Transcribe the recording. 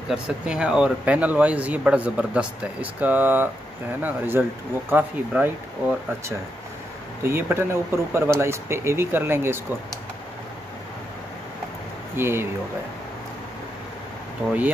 कर सकते हैं। और पैनल वाइज ये बड़ा ज़बरदस्त है, इसका जो है ना रिज़ल्ट वो काफ़ी ब्राइट और अच्छा है। तो ये बटन है ऊपर ऊपर वाला, इस पर एवी कर लेंगे इसको, ये एवी हो गया। तो ये।